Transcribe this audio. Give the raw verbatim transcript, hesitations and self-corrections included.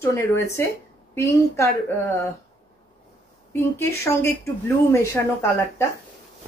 টোনে রয়েছে, পিঙ্ক আর পিঙ্কের সঙ্গে একটু ব্লু মেশানো কালারটা।